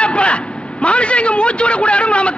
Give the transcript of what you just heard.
மனுஷங்க மூச்சு விட கூட இடம் இல்லாம.